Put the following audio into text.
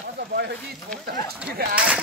Az a baj, hogy itt fogtam a spirált.